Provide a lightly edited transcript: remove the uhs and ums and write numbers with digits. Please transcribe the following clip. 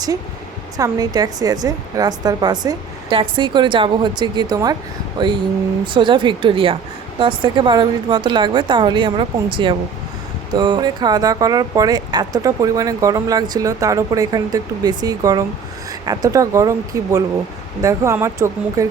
সামনেই ট্যাক্সি আছে রাস্তার পাশে, ট্যাক্সি করে যাব হচ্ছে গিয়ে তোমার ওই সোজা ভিক্টোরিয়া। 10 থেকে 12 মিনিট মতো লাগবে, তাহলেই আমরা পৌঁছে যাব। তো খাওয়া দাওয়া করার পরে এতটা পরিমাণে গরম লাগছিল, তার উপরে এখানে তো একটু বেশিই গরম, এতটা গরম কি বলবো। দেখো আমার চোখ মুখের।